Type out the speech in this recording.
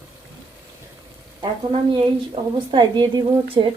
এখন আমি এই অবস্থায় দিয়ে দিব হচ্ছে